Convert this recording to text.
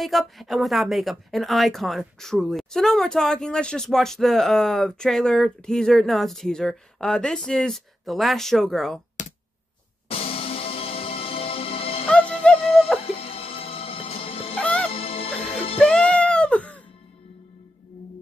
Makeup and without makeup. An icon, truly. So no more talking. Let's just watch the trailer, teaser. No, it's a teaser. This is The Last Showgirl. Bam!